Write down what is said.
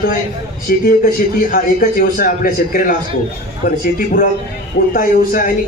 शेती एक शेती हा एकच व्यवसाय आपल्या शेतकऱ्याला असतो, पण शेतीपूरक कोणता व्यवसाय आणि.